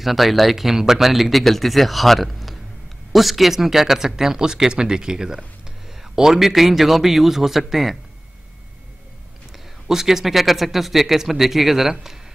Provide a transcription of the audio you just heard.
लिखना था I like him, but मैंने लिख दिया गलती से हर। उस केस में क्या कर सकते हैं हम, उस केस में देखिएगा ज़रा, और भी कई जगहों पे यूज हो सकते हैं। उस केस में क्या कर सकते हैं, उस केस में देखिएगा ज़रा।